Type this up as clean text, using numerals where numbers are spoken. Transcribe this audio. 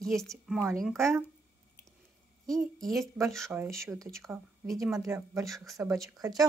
Есть маленькая и есть большая щеточка. Видимо, для больших собачек. Хотя